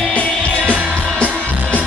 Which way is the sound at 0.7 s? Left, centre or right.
Left.